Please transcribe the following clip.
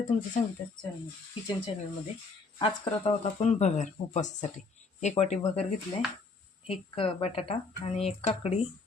तुमचं Sangeeta channel kitchen चॅनलमध्ये आज करत आहोत आपण भगर उपवासासाठी. एक वाटी भगर घेतले, एक बटाटा आणि एक काकडी.